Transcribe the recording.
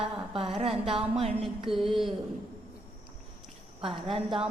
பரந்தாமனுக்கு.